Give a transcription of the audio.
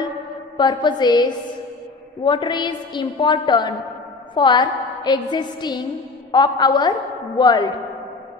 Purposes. Water is important for existing of our world.